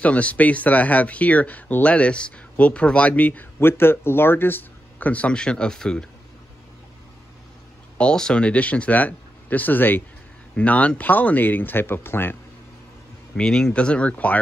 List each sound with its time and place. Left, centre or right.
0.0 s speech: centre
8.0 s speech: centre; by 12.4 s left
13.4 s speech: centre